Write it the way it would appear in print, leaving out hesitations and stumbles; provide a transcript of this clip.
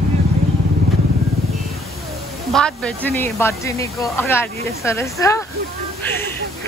भात भेटिनीको अगाडि यसो रहेछ।